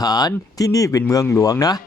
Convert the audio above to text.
หารที่นี่เป็นเมืองหลวงนะ